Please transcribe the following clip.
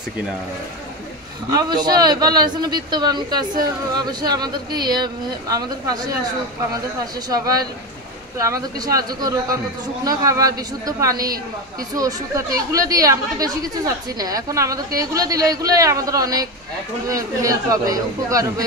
কিনা? অবশ্যই বলার আছে, বিত্তবান কাছে অবশ্যই আমাদেরকে আমাদের পাশে আসুক, আমাদের পাশে সবার আমাদেরকে সাহায্য করুক, অন্তত শুকনো খাবার, বিশুদ্ধ পানি, কিছু ওষুধ পাতি এগুলো দিয়ে আমরা তো বেশি কিছু চাচ্ছি না। এখন আমাদেরকে এগুলো দিলে এগুলোই আমাদের অনেক হেল্প হবে, উপকার হবে।